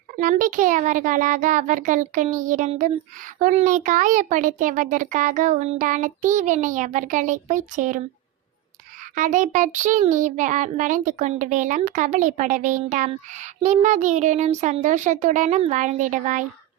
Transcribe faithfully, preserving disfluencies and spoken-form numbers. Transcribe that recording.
நம்பிக்கையவர்களாக அவர்களுக்கு நீ இருந்தும் உன்னை காயப்படுத்தியதற்காக உண்டான தீவினை அவர்களை போய் சேரும். அதை பற்றி நீ வளைந்து கொண்டு வேளாம், கவலைப்பட வேண்டாம். நிம்மதியுடனும் சந்தோஷத்துடனும் வாழ்ந்திடுவாய்.